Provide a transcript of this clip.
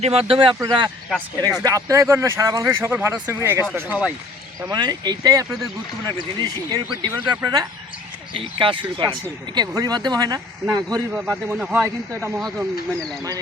এর মাধ্যমে আপনারা কাজ করেন। এটা শুধু আপনারাই করেন না, সারা বাংলাদেশের সকল ভাড়া শ্রমিক এই কাজ করেন। সবাই। তার মানে এইটাই আপনাদের গুরুত্বপূর্ণ একটা জিনিস, এর উপর ডিপেন্ড করে আপনারা এই কাজ শুরু করেন। শুরু করেন। এটা ঘড়ির মাধ্যমে হয় না? না, ঘড়ির বাদে মনে হয়, কিন্তু এটা মহাজন মেনে নেয় না। মানে।